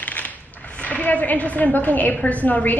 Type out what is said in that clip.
If you guys are interested in booking a personal reading,